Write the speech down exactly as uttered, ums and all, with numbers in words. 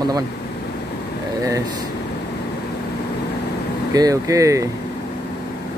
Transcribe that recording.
Teman-teman. Yes. Oke, oke.